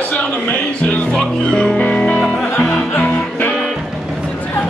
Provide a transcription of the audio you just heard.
Sound amazing. Fuck you.